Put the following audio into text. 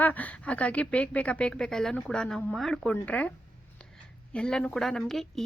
ಹಾಗಾಗಿ ಬೇಗ ಬೇಗ ಬೇಗ ಬೇಗ ಎಲ್ಲನೂ ಕೂಡ ನಾವು ಮಾಡಿಕೊಂಡ್ರೆ ಎಲ್ಲನೂ ಕೂಡ ನಮಗೆ.